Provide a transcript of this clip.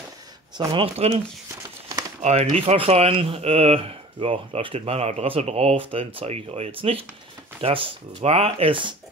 Was haben wir noch drin? Ein Lieferschein. Ja, da steht meine Adresse drauf. Den zeige ich euch jetzt nicht. Das war es.